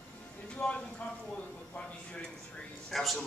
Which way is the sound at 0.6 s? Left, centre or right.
Centre.